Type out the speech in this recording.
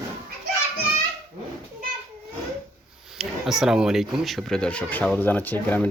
আসসালামু আলাইকুম সুপ্রিয় দর্শক, স্বাগত জানাচ্ছি গ্রামীণ।